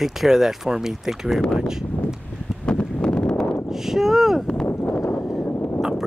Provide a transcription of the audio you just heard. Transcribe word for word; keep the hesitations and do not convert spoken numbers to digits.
Take care of that for me. Thank you very much. Sure.